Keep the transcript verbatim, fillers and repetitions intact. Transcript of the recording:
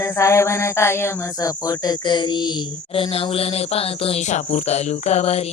साहेबांना कायम सपोर्ट करी. अरे नवलन पाहतोय शापूर तालुका भारी.